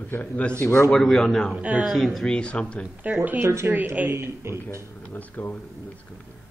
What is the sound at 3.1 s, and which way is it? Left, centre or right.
Speech, right.